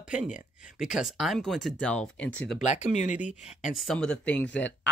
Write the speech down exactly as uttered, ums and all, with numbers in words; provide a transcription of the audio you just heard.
Opinion, because I'm going to delve into the Black community and some of the things that